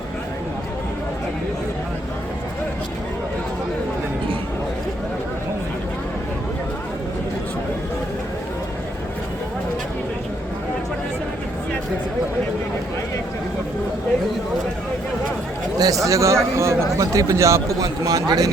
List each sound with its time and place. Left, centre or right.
15.8 s a man's voice: right
17.8 s a man's voice: right